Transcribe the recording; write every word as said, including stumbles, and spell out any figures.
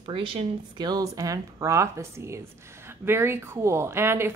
Inspiration, skills, and prophecies. Very cool. And if